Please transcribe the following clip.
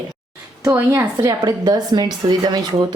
તો અહીંયા આશરે આપણે 10 મિનિટ સુધી તમે જુઓ.